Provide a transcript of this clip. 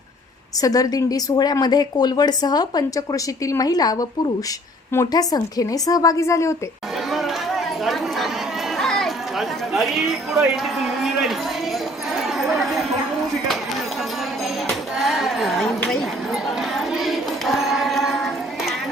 सदर दिंडी सोहळ्यामध्ये कोलवडसह पंचक्रोशीतील महिला व पुरुष मोठ्या संख्येने सहभागी झाले होते. गाडी पुढं.